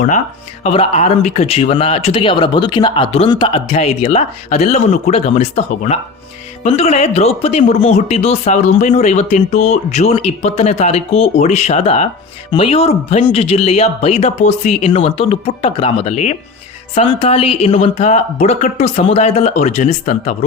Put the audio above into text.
ಅವರ ಆರಂಭಿಕ ಜೀವನ ಜೊತೆಗೆ ಅವರ ಬದುಕಿನ ಆ ದುರಂತ ಅಧ್ಯಾಯ ಇದೆಯಲ್ಲ, ಅದೆಲ್ಲವನ್ನು ಕೂಡ ಗಮನಿಸ್ತಾ ಹೋಗೋಣ. ಬಂಧುಗಳೇ, ದ್ರೌಪದಿ ಮುರ್ಮು ಹುಟ್ಟಿದ್ದು 1958 ಜೂನ್ 20ನೇ ತಾರೀಕು ಒಡಿಶಾದ ಮಯೂರ್ಭಂಜ್ ಜಿಲ್ಲೆಯ ಬೈದಪೋಸಿ ಎನ್ನುವಂಥ ಒಂದು ಪುಟ್ಟ ಗ್ರಾಮದಲ್ಲಿ ಸಂತಾಲಿ ಎನ್ನುವಂತಹ ಬುಡಕಟ್ಟು ಸಮುದಾಯದಲ್ಲಿ ಅವರು ಜನಿಸಿದಂಥವರು.